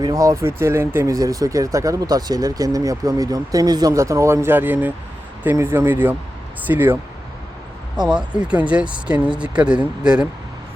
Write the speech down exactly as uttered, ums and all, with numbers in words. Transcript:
Bileyim hava filtrelerini temizleri, sökeri takarı, bu tarz şeyleri kendim yapıyorum ediyorum. Temizliyorum zaten olabildiğince her yerini temizliyorum ediyorum. Siliyorum. Ama ilk önce siz kendiniz dikkat edin derim.